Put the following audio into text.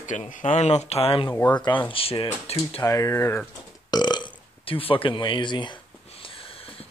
And not enough time to work on shit. Too tired or too fucking lazy.